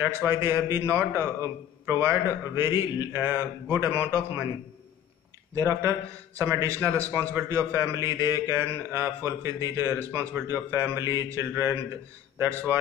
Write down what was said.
That's why they have been not provide a very good amount of money. Thereafter, some additional responsibility of family, they can fulfill the responsibility of family, children. That's why.